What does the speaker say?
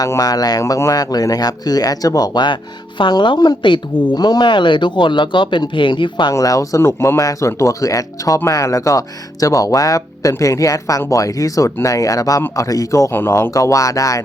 มาแรงมากๆเลยนะครับ คือแอดจะบอกว่าฟังแล้วมันติดหูมากๆเลยทุกคน แล้วก็เป็นเพลงที่ฟังแล้วสนุกมากๆ ส่วนตัวคือแอดชอบมาก แล้วก็จะบอกว่าเป็นเพลงที่แอดฟังบ่อยที่สุดในอัลบั้ม Alter Ego ของน้องก็ว่าได้